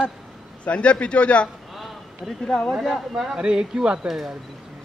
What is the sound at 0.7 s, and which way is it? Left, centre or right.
Speech, left.